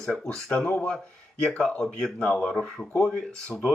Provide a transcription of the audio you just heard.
Установа, яка об'єднала розшукові, судові.